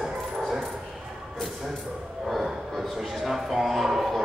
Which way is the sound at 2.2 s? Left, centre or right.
Centre.